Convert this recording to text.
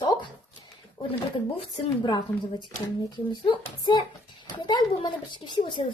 От, наприклад, був цим браком заводським якимось. Ну, це не так, бо в мене практично всі оці.